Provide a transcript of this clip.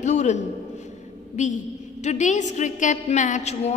Plural. B. Today's cricket match.